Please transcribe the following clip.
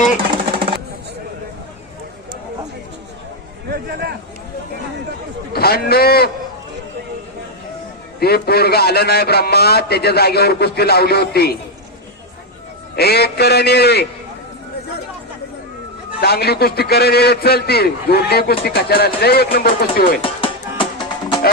खंडू, ते पोरग आलं नाही ब्रह्मा, त्याच्या जागेवर कुस्ती लावली होती. एक करण येळे, चांगली कुस्ती करण येळे, चलती जोडली कुस्ती कशाला, लय एक नंबर कुस्ती होईल.